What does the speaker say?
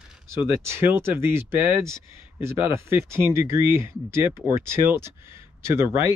So the tilt of these beds is about a 15-degree dip or tilt to the right.